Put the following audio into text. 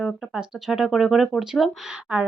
একটা 5টা 6টা করে করে করছিলাম। আর।